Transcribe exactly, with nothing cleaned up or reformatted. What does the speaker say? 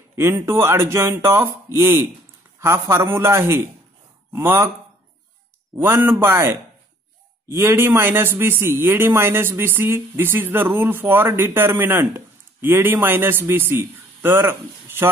Into adjoint of A हा formula आहे. मग one by A D minus B C, A D minus B C, this is the rule for determinant, A D minus B C. तर.